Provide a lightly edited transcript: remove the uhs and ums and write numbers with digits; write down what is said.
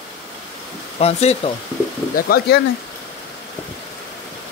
Pancito. ¿De cuál tiene?